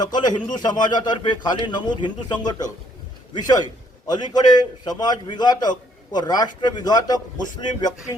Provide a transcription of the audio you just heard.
सकल हिंदू समाजातर्फे खाली नमूद हिंदू संघटक. विषय: अलीकडे समाजविघातक व राष्ट्रविघातक मुस्लिम व्यक्ती.